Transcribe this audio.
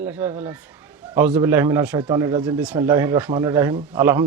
সবাই ভালো আছে। আউযুবিল্লাহি মিনাশ শাইতানির রাজিম, বিসমিল্লাহির রহমানির রহিম।